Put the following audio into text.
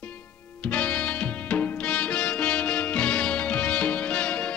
(no speech)